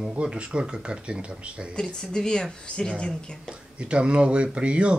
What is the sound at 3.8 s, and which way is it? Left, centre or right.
Speech, right.